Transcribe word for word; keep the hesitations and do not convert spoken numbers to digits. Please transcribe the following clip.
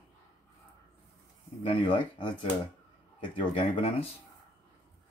Any banana you like. I like to get the organic bananas.